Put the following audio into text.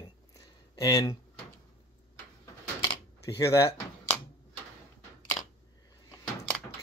And if you hear that,